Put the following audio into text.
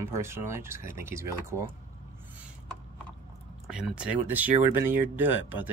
Personally, just because I think he's really cool. And today, this year would have been the year to do it, but